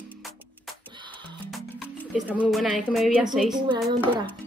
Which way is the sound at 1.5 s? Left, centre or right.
Centre.